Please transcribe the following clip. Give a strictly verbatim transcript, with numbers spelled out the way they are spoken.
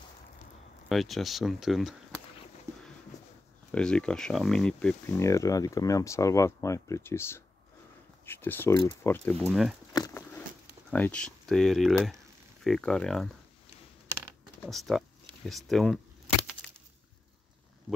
Aici sunt în, să zic așa, mini pepinieră, adică mi-am salvat mai precis niște soiuri foarte bune. Aici tăierile fiecare an. Asta este un